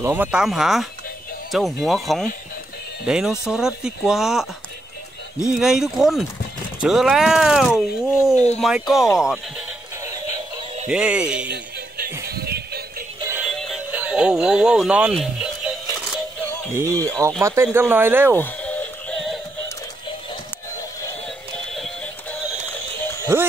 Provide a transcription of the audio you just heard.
เรามาตามหา เจ้าหัวของ ไดโนเสาร์ดีกว่า นี่ไงทุกคน เจอแล้วโอ้ my god เฮ้ย โอ้โหโอ้นอน นี่ออกมาเต้นกันหน่อยเร็ว เฮ้